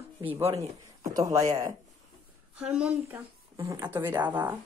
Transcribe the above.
Výborně. A tohle je? Harmonika. A to vydává?